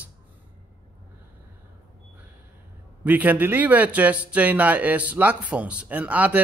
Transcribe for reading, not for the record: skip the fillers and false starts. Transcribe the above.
We can deliver J9S Larkophones and other